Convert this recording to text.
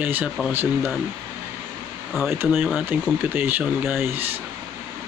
Guys, ha, pakisundan. Oh, ito na yung ating computation, guys.